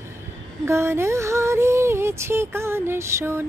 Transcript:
গান হারিয়েছি গান শোনা।